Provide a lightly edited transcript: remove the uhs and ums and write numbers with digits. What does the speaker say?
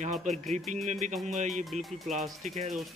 यहाँ पर ग्रिपिंग में भी कहूँगा ये बिल्कुल प्लास्टिक है दोस्तों।